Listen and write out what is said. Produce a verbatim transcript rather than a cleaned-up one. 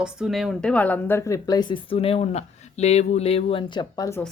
వస్తూనే ఉంటే వాళ్ళందరికీ రిప్లైస్ ఇస్తూనే ఉన్నా, లేవు లేవు అని చెప్పాల్సి వస్తుంది.